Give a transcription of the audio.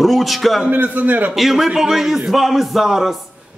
Ручка. І ми повинні з вами зараз.